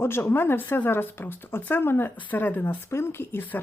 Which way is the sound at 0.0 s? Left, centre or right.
Left.